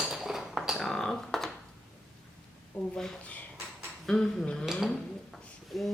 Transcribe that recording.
Так. Вот. Угу.